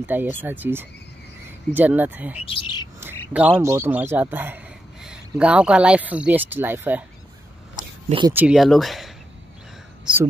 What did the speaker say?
है ऐसा चीज़ जन्नत है। गांव में बहुत मज़ा आता है, गांव का life best life है। देखिए चिड़िया लोग।